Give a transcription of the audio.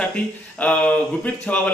गुपित ठेवावं.